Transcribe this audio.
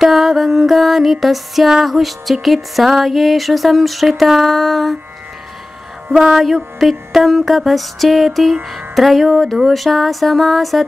अष्टावङ्गानि तस्याहुश्चिकित्सा येषु संश्रिता। वायुपित्तं कफश्चेति त्रयो दोषा समासतः।